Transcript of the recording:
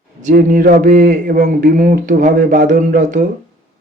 যে নীরবে এবং বিমূর্তভাবে বাদনরত।